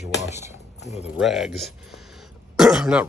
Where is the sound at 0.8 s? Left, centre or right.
Centre.